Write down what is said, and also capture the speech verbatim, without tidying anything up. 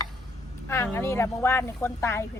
อ่างอันนี้แหละเมื่อวานนี่คนตายพี่